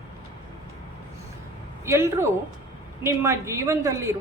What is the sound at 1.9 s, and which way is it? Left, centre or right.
A woman's voice, centre.